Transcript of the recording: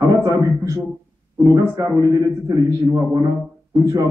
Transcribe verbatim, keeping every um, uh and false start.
Ga ba tsaya boipuso, o ne o ka se ka re o lebeletse thelebišene wa bona go ntshiwa.